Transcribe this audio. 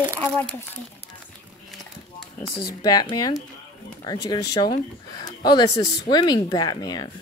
I want to see. This is Batman. Aren't you going to show him? Oh, this is swimming Batman.